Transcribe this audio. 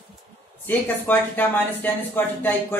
Sec square theta minus tan square theta equal।